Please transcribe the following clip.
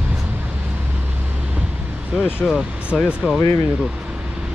Все еще с советского времени тут.